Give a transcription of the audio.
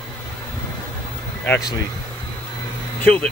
Actually killed it.